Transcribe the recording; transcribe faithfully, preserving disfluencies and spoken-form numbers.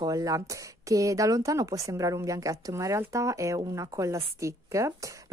Colla che da lontano può sembrare un bianchetto, ma in realtà è una colla stick.